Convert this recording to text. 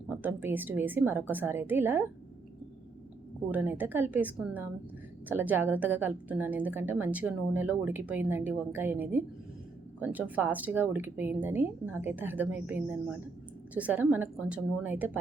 మొత్తం పేస్ట్ వేసి మరొకసారి అయితే ఇలా కూరనైతే కలిపేసుకుందాం. చాలా జాగ్రత్తగా కలుపుతున్నాను, ఎందుకంటే మంచిగా నూనెలో ఉడికిపోయిందండి వంకాయ అనేది. కొంచెం ఫాస్ట్గా ఉడికిపోయిందని నాకైతే అర్థమైపోయింది అనమాట. చూసారా, మనకు కొంచెం నూనె అయితే.